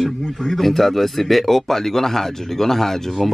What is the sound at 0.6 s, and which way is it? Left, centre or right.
Speech, centre.